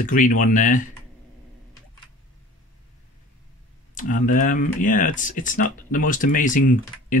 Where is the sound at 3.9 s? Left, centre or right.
Left.